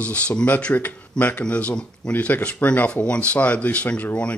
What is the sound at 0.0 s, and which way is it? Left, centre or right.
Speech, left.